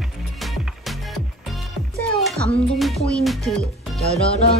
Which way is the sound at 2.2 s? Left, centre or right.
Centre.